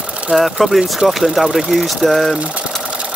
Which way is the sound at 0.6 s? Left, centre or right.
Centre.